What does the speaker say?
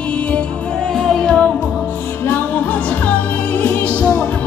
也有我，让我唱一首。